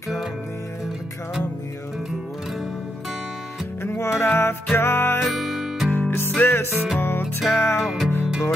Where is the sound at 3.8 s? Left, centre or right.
Left.